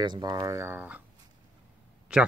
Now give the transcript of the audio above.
By Jeff.